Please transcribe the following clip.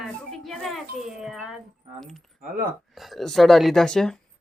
તૂટી ગયા હતા ને તે. હાલો. સડા લીધા છે.